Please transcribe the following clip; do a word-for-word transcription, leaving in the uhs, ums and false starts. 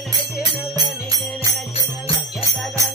நினைச்சு நல்ல நீ நினைச்சு நல்ல.